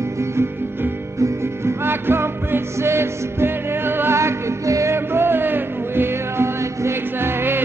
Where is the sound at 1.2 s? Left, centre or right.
Right.